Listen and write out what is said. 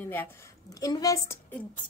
There. Invest.